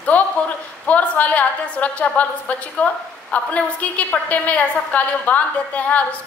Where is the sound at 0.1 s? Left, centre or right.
Left.